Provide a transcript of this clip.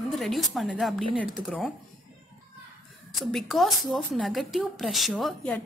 வந்து ரெடியூஸ் பண்ணுது அப்படின்னு எடுத்துக்கிறோம். So because of negative pressure, a